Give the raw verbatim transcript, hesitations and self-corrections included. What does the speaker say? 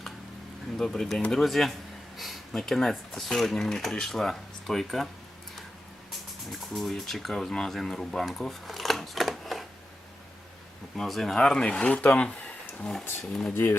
Добрий день, друзі. На кінець сьогодні мені прийшла стойка, яку я чекав з магазину Рубанков. От магазин гарний, був там. От, і надіявся.